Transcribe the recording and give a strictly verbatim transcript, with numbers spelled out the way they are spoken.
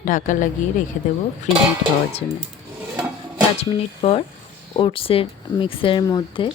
ঢাকা লাগিয়ে রেখে দেবো প্রিহিট হওয়ার জন্য। পাঁচ মিনিট পর ওটসের মিক্সারের মধ্যে।